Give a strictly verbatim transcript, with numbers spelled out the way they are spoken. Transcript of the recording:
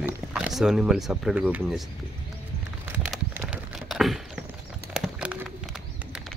Sony మళ్ళీ సపరేట్గా open చేసింది.